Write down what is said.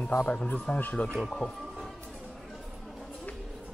打30%的折扣。